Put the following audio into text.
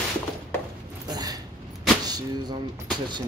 Shoes, I'm touching.